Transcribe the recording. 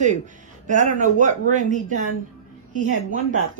But I don't know what room he done. He had 1 by